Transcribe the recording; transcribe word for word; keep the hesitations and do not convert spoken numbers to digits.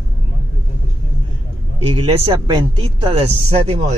Iglesia Adventista del Séptimo Día.